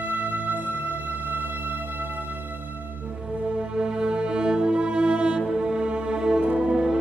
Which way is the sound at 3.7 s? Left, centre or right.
Centre.